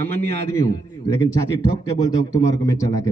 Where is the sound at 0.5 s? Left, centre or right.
Centre.